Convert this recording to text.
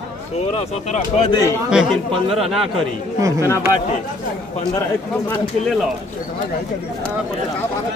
16-17 कह दे, लेकिन 15 ना करी, इतना बाटे। 15 1 किलो मान के ले लो।